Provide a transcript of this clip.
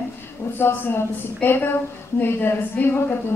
от собствената си пепел, но и да развива като